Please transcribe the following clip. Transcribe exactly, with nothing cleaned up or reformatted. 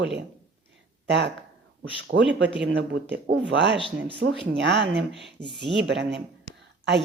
Так, у школі потрібно бути уважним, слухняним, зібраним. А